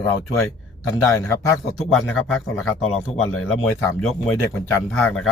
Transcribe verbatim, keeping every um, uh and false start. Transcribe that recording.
เราช่วยท่านได้นะครับ ภาคสดทุกวันนะครับ ภาคสดราคาต่อรองทุกวันเลย แล้วมวยสามยกมวยเด็กวันจันทร์ภาคนะครับ